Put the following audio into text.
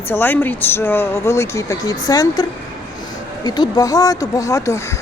Це Лайм Рідж, великий такий центр. І тут багато-багато.